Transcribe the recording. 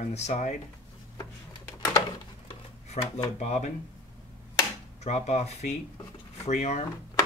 On the side, front load bobbin, drop off feet, free arm.